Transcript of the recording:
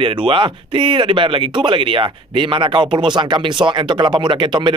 Dia dua, tidak dibayar lagi. Kuma lagi dia. Di mana kau pulmusang kambing soang entok kelapa muda ketombe.